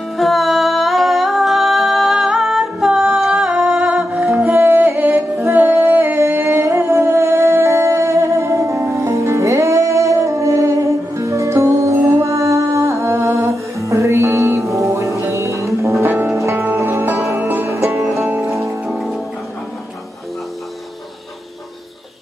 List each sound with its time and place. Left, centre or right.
0.2 s music: centre
4.6 s music: right
17.4 s music: right
17.6 s music: right
18.9 s music: centre